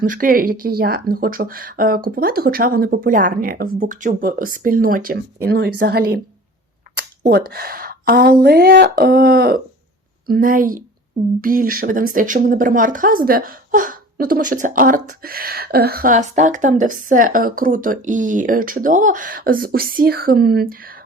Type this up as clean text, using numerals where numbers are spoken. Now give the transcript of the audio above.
Книжки, які я не хочу купувати, хоча вони популярні в буктюб спільноті, ну і взагалі. От. Але найбільше видавництво, якщо ми не беремо Артхас, де, ну тому що це арт хас, так, там, де все круто і чудово, з усіх.